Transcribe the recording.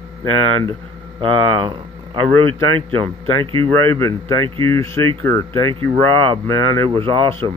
And I really thank them. Thank you, Raven. Thank you, Seeker. Thank you, Rob, man. It was awesome.